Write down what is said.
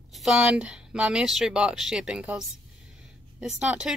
fund my mystery box shipping, because it's not too